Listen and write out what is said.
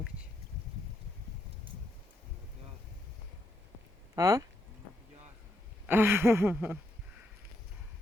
А?